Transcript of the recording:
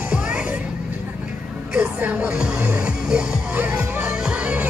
'Cause I'm a